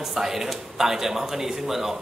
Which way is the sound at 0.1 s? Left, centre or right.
Centre.